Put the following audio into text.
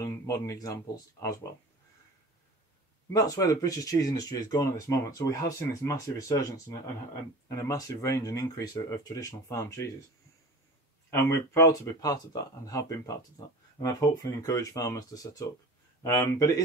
modern examples as well. And that's where the British cheese industry has gone at this moment. So we have seen this massive resurgence and a massive range and increase of traditional farm cheeses. And we're proud to be part of that and have been part of that. And I've hopefully encouraged farmers to set up. But it